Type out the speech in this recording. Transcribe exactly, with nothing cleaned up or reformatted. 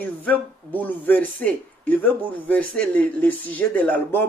Il veut bouleverser, il veut bouleverser les, les sujets de l'album.